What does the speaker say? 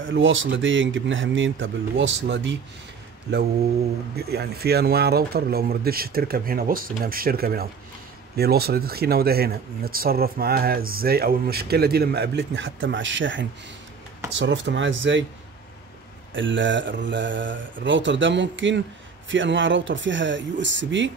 الوصلة دي جبناها منين؟ طب الوصلة دي لو يعني في أنواع راوتر لو ما رضتش تركب هنا، بص انها مش تركب هنا اهو، ليه الوصلة دي تخينة وده هنا، نتصرف معاها إزاي؟ أو المشكلة دي لما قابلتني حتى مع الشاحن اتصرفت معاها إزاي؟ الراوتر ده ممكن في أنواع راوتر فيها USB.